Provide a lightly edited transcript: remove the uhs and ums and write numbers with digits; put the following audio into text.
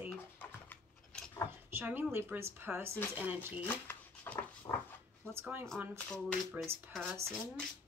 Show me Libra's person's energy. What's going on for Libra's person?